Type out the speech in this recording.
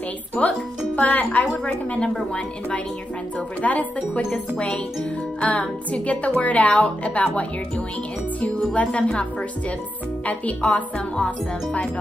Facebook, but I would recommend number one, inviting your friends over. That is the quickest way to get the word out about what you're doing and to let them have first dibs at the awesome, awesome $5